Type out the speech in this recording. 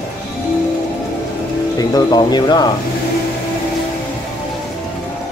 Tiền tôi còn nhiêu đó à.